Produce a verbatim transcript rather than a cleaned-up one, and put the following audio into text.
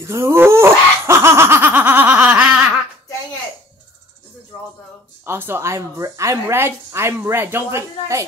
Dang it. It's a draw though. Also, I'm re I'm red. I'm red. Don't forget. Hey.